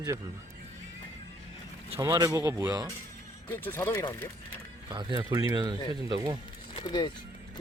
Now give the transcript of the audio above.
이제 불. 점화 레버가 뭐야? 그 저 자동이라는데요? 아, 그냥 돌리면 네. 켜진다고? 근데.